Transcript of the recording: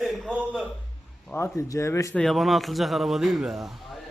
Ne oldu? Fatih, C5'te yabana atılacak araba değil be ya.